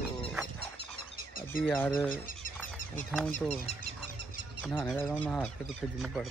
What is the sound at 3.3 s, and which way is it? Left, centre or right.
Speech, centre.